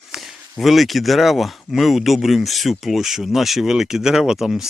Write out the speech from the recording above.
Великі дерева ми удобрюємо всю площу. Наші великі дерева там.